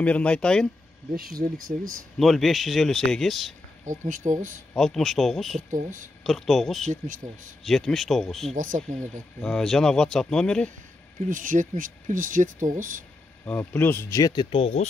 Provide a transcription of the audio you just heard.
Номерин айтайын. 558. 0558. 69. 69. 49. 49. 79. 79. WhatsApp номерди айтып. Жана WhatsApp номери? +70, +79. +79.